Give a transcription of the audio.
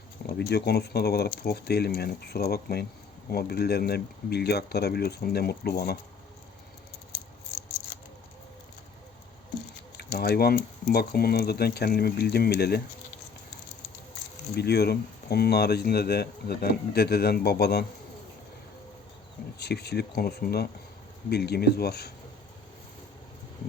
Ama video konusunda da o kadar prof değilim yani, kusura bakmayın. Ama birilerine bilgi aktarabiliyorsam ne mutlu bana. Hayvan bakımını zaten kendimi bildim bileli biliyorum. Onun haricinde de zaten dededen babadan çiftçilik konusunda bilgimiz var.